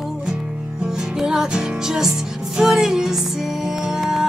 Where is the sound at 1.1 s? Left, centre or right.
Centre.